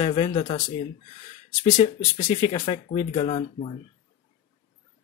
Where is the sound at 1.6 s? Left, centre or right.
Left.